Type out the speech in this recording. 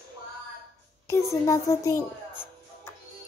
Kızın adı Deniz.